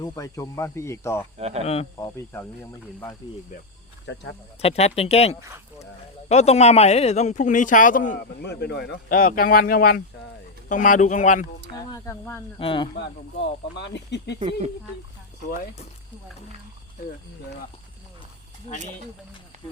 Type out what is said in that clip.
นุไปชมบ้านพี่เอกต่อ เออ พอพี่สาวนุยังไม่เห็นบ้านพี่เอกแบบชัด ชัดๆแจ้งๆก็ต้องมาใหม่เดี๋ยวต้องพรุ่งนี้เช้าต้อง ๆมันมืดไปหน่อยเนาะ เออกลางวันกลางวัน ใช่ ต้องมาดูกลางวัน มากลางวันอะ เออ บ้านผมก็ประมาณนี้ สวย สวยงาม เออสวยว่ะ อันนี้ อยู่แบบนี้